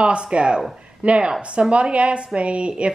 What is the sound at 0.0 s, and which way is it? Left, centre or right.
A woman's voice, right.